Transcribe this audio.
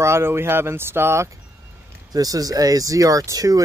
Colorado we have in stock. This is a ZR2